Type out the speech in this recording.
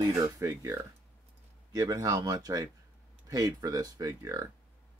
Leader figure, given how much I paid for this figure.